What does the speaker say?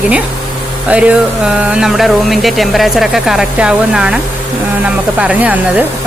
ഒരു നമ്മുടെ റൂമിന്റെ ടെമ്പറേച്ചറൊക്കെ കറക്റ്റ് ആവുമെന്നാണ് നമുക്ക് പറഞ്ഞു തന്നത്.